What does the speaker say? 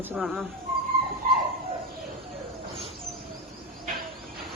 Si Mama.